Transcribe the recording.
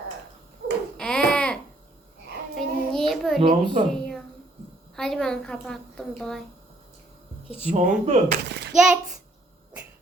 Ay niye böyle Ne oldu? bir şey ya? Hadi ben kapattım, bye. Hiç Ne oldu? Geç.